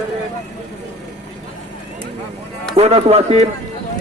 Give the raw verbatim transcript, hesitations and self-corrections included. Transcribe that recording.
Bonus Washim.